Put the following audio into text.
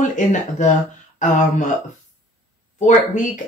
In the fourth week.